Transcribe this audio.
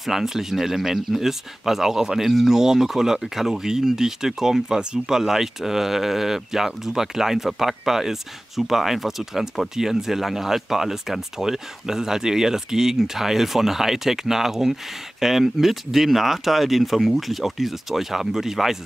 Pflanzlichen Elementen ist, was auch auf eine enorme Kaloriendichte kommt, was super leicht, ja, super klein verpackbar ist, super einfach zu transportieren, sehr lange haltbar, alles ganz toll. Und das ist halt eher das Gegenteil von Hightech-Nahrung. Mit dem Nachteil, den vermutlich auch dieses Zeug haben wird, ich weiß es